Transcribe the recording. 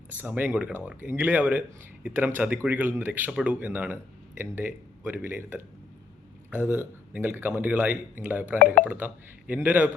സമയം കൊടുക്കണം അവർക്ക്. എങ്കിലേ അവർ ഇത്തരം ചതിക്കുഴികളിൽ നിന്ന് രക്ഷപ്പെടൂ എന്നാണ് എന്റെ ഒരു വിലയിരുത്തൽ. അത് നിങ്ങൾക്ക് കമൻറ്റുകളായി നിങ്ങളുടെ അഭിപ്രായം രേഖപ്പെടുത്താം. എന്റെ ഒരു അഭിപ്രായം.